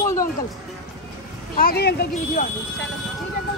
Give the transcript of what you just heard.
बोल दो अंकल, आ गई अंकल की वीडियो आ गई। चलो ठीक है अंकल।